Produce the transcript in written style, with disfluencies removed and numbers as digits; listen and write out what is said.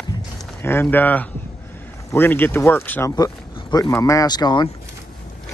And we're gonna get to work. So I'm putting my mask on.